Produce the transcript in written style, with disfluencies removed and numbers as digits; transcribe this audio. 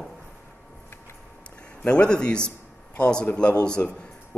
Now, whether these positive levels of